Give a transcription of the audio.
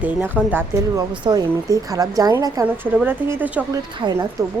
দেই না, কারণ দাঁতের অবস্থা এমনিতেই খারাপ। জানি না কেন ছোটোবেলা থেকেই তো চকলেট খায় না, তবু।